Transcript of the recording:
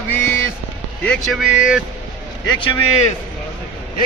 20, 120, 120.